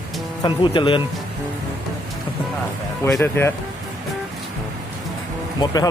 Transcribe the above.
ท่านผู้เจริญ ป่วยแท้ๆหมดไปเท่า